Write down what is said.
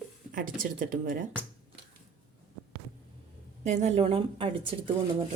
അടിച്ചെടുത്തിട്ടും വരാം. നല്ലോണം അടിച്ചെടുത്ത് കൊണ്ടുവന്നിട്ടുണ്ട്.